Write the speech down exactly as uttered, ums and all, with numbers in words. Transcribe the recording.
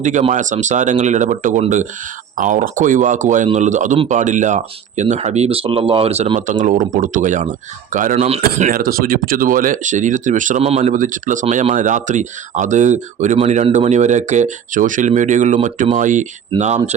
ഭൗതികമായ സംസാരങ്ങളിൽ ഇടപെട്ടുകൊണ്ട് ആ ഉറക്കം ഒഴിവാക്കുക എന്നുള്ളത് അതും പാടില്ല എന്ന് ഹബീബ് സല്ലല്ലാഹു അലൈഹി വസല്ലമ തങ്ങൾ ഓർമ്മപ്പെടുത്തുകയാണ്. കാരണം നേരത്തെ സൂചിപ്പിച്ചതുപോലെ ശരീരത്തിൽ വിശ്രമം അനുവദിച്ചിട്ടുള്ള സമയമാണ് രാത്രി. അത് ഒരു മണി രണ്ട് മണി വരെയൊക്കെ സോഷ്യൽ മീഡിയകളിലും മറ്റുമായി നാം.